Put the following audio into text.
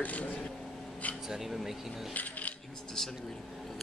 Is that even making a... It's disintegrating.